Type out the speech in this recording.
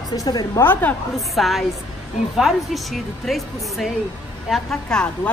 Vocês estão vendo? Moda plus size, em vários vestidos, 3 por 100, é atacado.